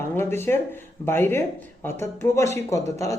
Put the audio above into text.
বাংলাদেশের বাইরে অর্থাৎ প্রবাসী করদাতারা।